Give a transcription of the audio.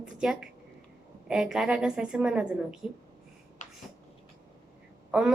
Anlatacak. Kara Saçımın adını okuyayım.